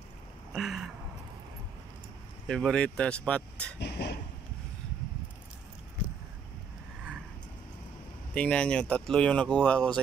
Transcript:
Favorite spot. Tingnan nyo, tatlo yung nakuha ko sa